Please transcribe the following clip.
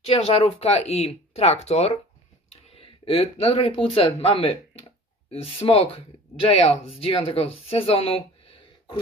Ciężarówka i traktor. Na drugiej półce mamy Smok Jaya z dziewiątego sezonu.